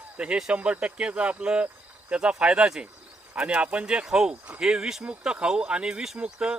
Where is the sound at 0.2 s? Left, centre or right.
Centre.